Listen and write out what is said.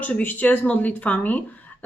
Oczywiście z modlitwami.